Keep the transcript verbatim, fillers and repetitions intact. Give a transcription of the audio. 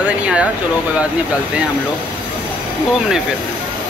नहीं आया, चलो कोई बात नहीं, अब चलते हैं हम लोग घूमने फिरने।